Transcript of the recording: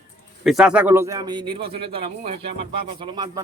ওই চাচা করলো যে আমি নির্বাচনে দাঁড়াবো, হ্যাঁ আমার বাবা চলো মাছ।